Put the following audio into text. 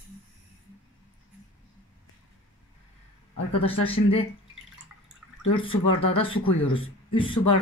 Arkadaşlar şimdi 4 su bardağı da su koyuyoruz. 3 su bardağı.